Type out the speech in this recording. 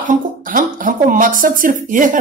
हमको मकसद सिर्फ ये है।